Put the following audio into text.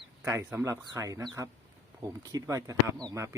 ไก่สำหรับไข่นะครับ ผมคิดว่าจะทำออกมาเป็น